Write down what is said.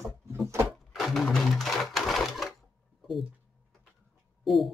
O.